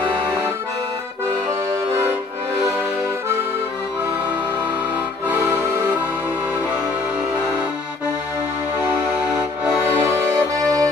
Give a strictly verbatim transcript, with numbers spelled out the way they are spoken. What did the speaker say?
(no speech)